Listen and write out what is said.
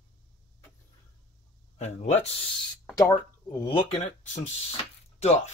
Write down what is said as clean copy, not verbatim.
And let's start looking at some stuff.